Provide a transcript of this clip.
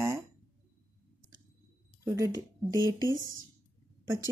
है। Today date is 25।